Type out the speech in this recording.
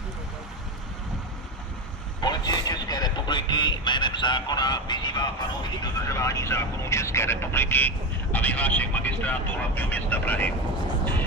Policie České republiky jménem zákona vyzývá fanoušky k dodržování zákonů České republiky a vyhlášek Magistrátu hlavního města Prahy.